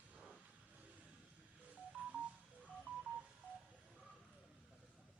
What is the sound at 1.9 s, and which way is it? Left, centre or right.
Telephone dialing, right.